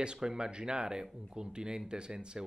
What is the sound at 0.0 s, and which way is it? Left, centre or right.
Speech, right.